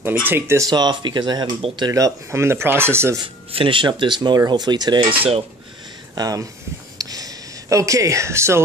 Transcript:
Let me take this off because I haven't bolted it up. I'm in the process of finishing up this motor hopefully today. So, okay, so